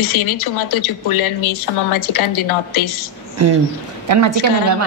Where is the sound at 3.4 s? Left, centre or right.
Right.